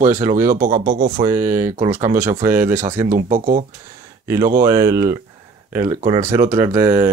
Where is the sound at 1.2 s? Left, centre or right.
Centre.